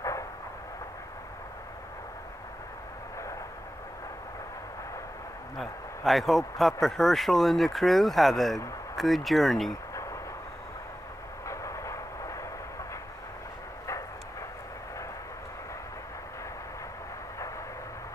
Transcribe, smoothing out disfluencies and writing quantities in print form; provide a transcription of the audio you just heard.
I hope Papa Herschel and the crew have a good journey.